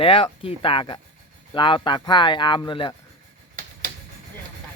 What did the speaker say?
แล้วที่ตากอะ ราวตากผ้าไอ้อาร์มนั่นแหละ